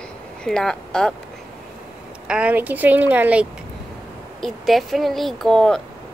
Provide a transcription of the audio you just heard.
Not up. And it keeps raining, and like it definitely got.